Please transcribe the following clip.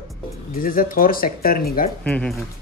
This is a Thor Sector knee guard.